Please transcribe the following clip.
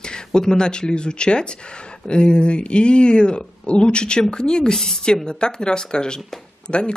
Вот мы начали изучать, и лучше, чем книга системно, так не расскажешь. Да,